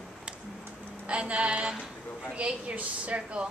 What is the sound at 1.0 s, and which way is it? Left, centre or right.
A woman's voice, right.